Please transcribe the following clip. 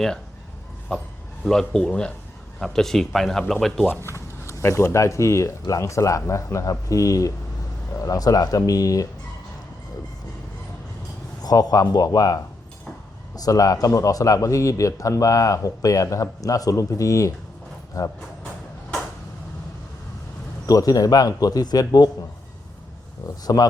เนี่ย ครับรอยปูตรงเนี้ยครับจะฉีกไปนะครับแล้วก็ไปตรวจได้ที่หลังสลากนะครับที่ หลังสลากจะมี ข้อความบอกว่า สลากกำหนดออกสลากวันที่ 21 ธันวา68นะครับหน้าสวนลุมพินี นะครับ ตรวจที่ไหนบ้างตรวจที่ Facebook สมา